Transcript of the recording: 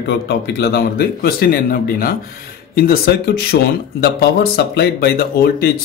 Network டாப்பிக்கில் தான் வருது. கொஸ்டின் என்ன அப்படின்னா, இந்த circuit shown the power supplied by the voltage.